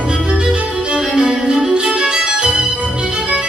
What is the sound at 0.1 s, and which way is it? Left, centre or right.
Music, right.